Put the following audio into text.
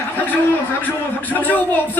35번, 35번, 35번. 35번 없어.